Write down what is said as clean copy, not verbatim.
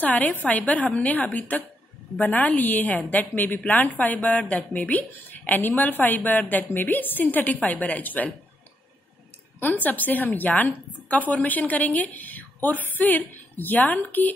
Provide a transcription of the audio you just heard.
सारे फाइबर हमने अभी तक बना लिए हैं, that may be plant fibre, that may be animal fibre, that may be synthetic fibre as well, उन सबसे हम यार्न का फॉर्मेशन करेंगे और फिर यार्न की।